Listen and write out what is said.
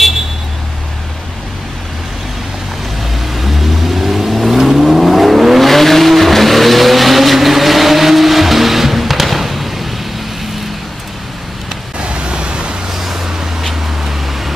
(no speech)